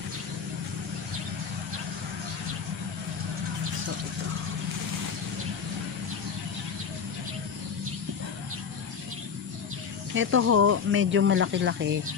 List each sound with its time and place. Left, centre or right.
10.1 s speech: right